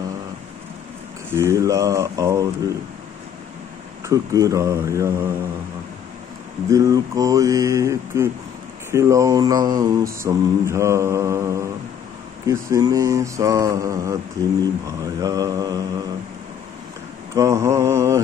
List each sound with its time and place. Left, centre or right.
1.3 s mantra: centre
4.0 s mantra: centre
6.7 s mantra: centre
17.3 s mantra: centre